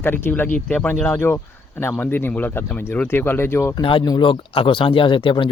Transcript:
કેવી લાગી તે પણ જણાવજો અને આ મંદિરની મુલાકાત તમે જરૂરથી એકવાર લેજો. અને આજનું વ્લોગ આખો સાંજે આવશે તે પણ.